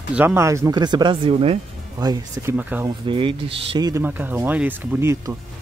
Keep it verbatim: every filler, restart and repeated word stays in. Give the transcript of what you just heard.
Jamais, nunca nesse Brasil, né? Olha esse aqui, macarrão verde, cheio de macarrão. Olha esse que bonito.